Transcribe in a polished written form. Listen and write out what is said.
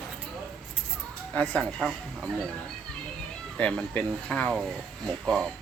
อาสั่งข้าวขาหมู แต่มันเป็นข้าวหมูกรอบ